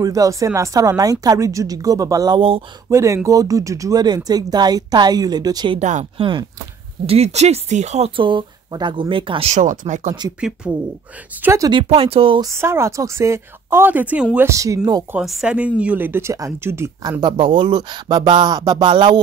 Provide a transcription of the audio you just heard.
Reveal say na Sarah na im carry Judy go Babalawo wey dem go do juju wey dem take die tie Yul Edochie down. The gist e hot o, but I go make am short, my country people. Straight to the point oh, Sarah talk say all the thing wey she know concerning Yul Edochie and Judy and Babalawo.